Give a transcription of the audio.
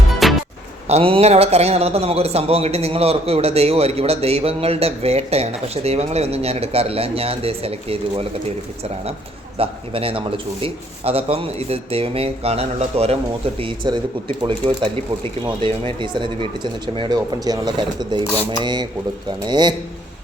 അങ്ങനെ അവിടെ കറങ്ങി നടന്നപ്പോൾ നമുക്കൊരു സംഭവം കിട്ടി. നിങ്ങൾ ഓർക്കും ഇവിടെ ദൈവമായിരിക്കും, ഇവിടെ ദൈവങ്ങളുടെ വേട്ടയാണ്. പക്ഷേ ദൈവങ്ങളെ ഒന്നും ഞാൻ എടുക്കാറില്ല. ഞാൻ ദേ സെലക്ട് ചെയ്ത ഇതുപോലൊക്കെ ഒരു പിക്ചറാണ്. ദാ ഇവനെ നമ്മൾ ചൂണ്ടി. അതപ്പം ഇത് ദൈവമേ കാണാനുള്ള ത്വര മൂത്ത് ടീച്ചർ ഇത് കുത്തിപ്പൊളിക്കുമോ തല്ലി പൊട്ടിക്കുമോ, ദൈവമേ ടീച്ചർ ഇത് വീട്ടിൽ ചെന്ന് ക്ഷമയോടെ ഓപ്പൺ ചെയ്യാനുള്ള കരുത്ത് ദൈവമേ കൊടുക്കണേ.